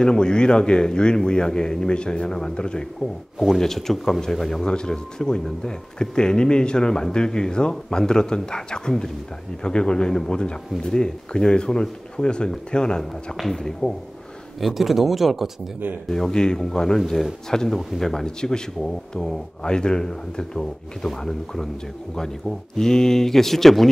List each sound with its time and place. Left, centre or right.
0.0 s speech: centre
3.5 s speech: centre
4.6 s speech: centre
14.6 s speech: centre
16.1 s speech: centre
18.2 s speech: centre
22.8 s speech: centre